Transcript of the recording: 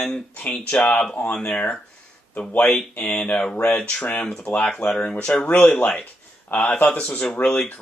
Paint job on there, the white and red trim with the black lettering, which I really like. I thought this was a really